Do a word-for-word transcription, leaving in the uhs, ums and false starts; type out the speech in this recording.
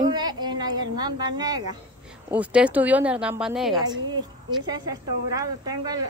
En la Hernán Vanegas. ¿Usted estudió en Hernán Vanegas? Sí, allí hice sexto grado, tengo el,